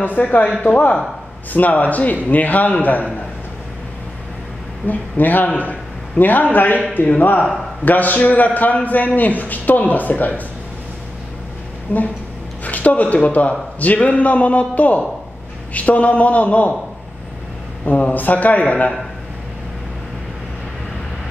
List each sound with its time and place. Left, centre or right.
0.0 s a man's voice: left
0.7 s a man's voice: left
4.8 s a man's voice: left
11.9 s a man's voice: left
17.8 s a man's voice: left